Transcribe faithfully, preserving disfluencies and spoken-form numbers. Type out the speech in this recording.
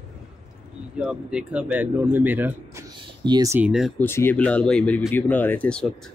ये जो आपने देखा बैकग्राउंड में मेरा ये सीन है कुछ, ये बिलाल भाई मेरी वीडियो बना रहे थे इस वक्त।